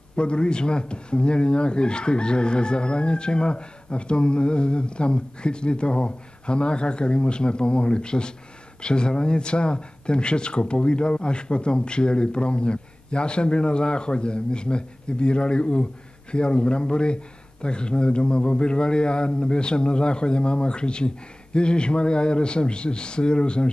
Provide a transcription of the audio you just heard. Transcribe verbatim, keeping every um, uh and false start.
Po druhý jsme měli nějaký styk se, se zahraničím a v tom tam chytli toho Hanáka, kterýmu jsme pomohli přes, přes hranice, a ten všecko povídal, až potom přijeli pro mě. Já jsem byl na záchodě, my jsme vybírali u Fialů brambory, tak jsme doma obědvali a byl jsem na záchodě, máma křičí: Ježíš Maria, jede sem, jedou sem.